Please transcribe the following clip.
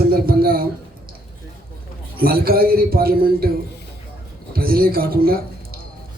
సందర్భంగా మల్కాజిగిరి పార్లమెంటు ప్రజలే కాకుండా.